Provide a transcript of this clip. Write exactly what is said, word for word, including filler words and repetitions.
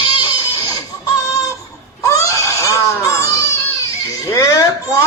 हा. हे.